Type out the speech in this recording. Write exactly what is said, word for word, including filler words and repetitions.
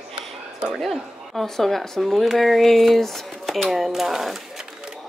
That's what we're doing. Also got some blueberries and uh,